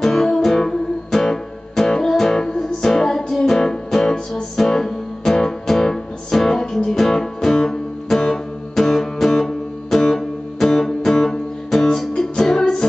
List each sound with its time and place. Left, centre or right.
0.0 s music: centre